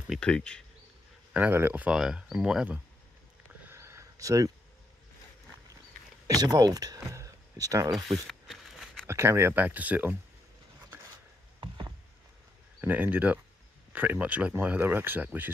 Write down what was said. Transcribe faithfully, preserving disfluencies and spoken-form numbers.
Me pooch and have a little fire and whatever. So it's evolved. It started off with a carrier bag to sit on, and it ended up pretty much like my other rucksack, which is